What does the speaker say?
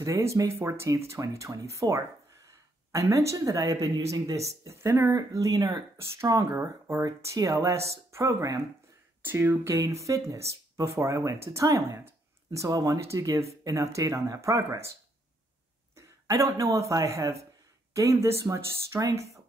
Today is May 14th, 2024. I mentioned that I have been using this Thinner, Leaner, Stronger, or TLS program to gain fitness before I went to Thailand. And so I wanted to give an update on that progress. I don't know if I have gained this much strength